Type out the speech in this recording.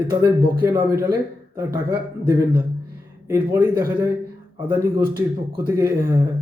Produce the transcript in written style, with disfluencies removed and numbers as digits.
তাদের বকেয়া না মেটালে তারা টাকা দেবেন না। এরপরেই দেখা যায় আদানি গোষ্ঠীর পক্ষ থেকে।